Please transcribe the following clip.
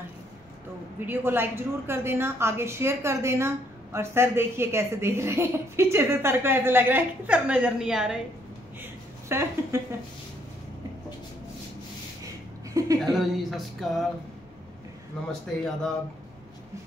तो वीडियो को लाइक जरूर कर देना, आगे शेयर कर देना। और सर देखिए कैसे देख रहे हैं पीछे से, सर को ऐसे लग रहा है कि सर नजर नहीं आ रहे। सर हेलो जी, सत श्री अकाल, नमस्ते, आदाब।